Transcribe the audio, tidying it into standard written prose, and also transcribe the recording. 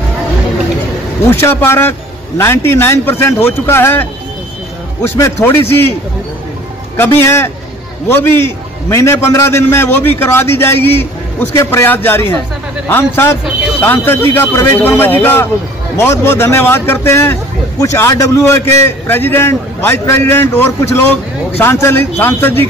Usha park 99% हो चुका है, उसमें थोड़ी सी कमी है, वो भी महीने 15 दिन में वो भी करवा दी जाएगी, उसके प्रयास जारी हैं। हम सब सांसद जी का, प्रवेश वर्मा जी का बहुत बहुत धन्यवाद करते हैं। कुछ RWA के president, vice president और कुछ लोग सांसद जी।